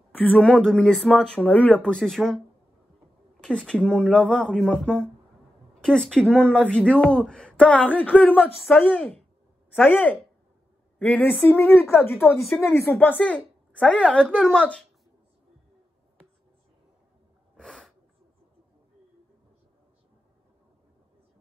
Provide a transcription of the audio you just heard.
Plus ou moins dominé ce match, on a eu la possession. Qu'est-ce qu'il demande la VAR, lui, maintenant? Qu'est-ce qu'il demande la vidéo? T'as arrêté le match, ça y est. Ça y est. Les 6 minutes là du temps additionnel, ils sont passés. Ça y est, arrête-le le match.